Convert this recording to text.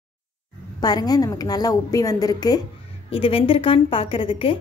பாருங்கள், நமக்கு நல்லா உப்பி வந்திருக்கு. இது வெந்திருக்கான்னு பார்க்குறதுக்கு.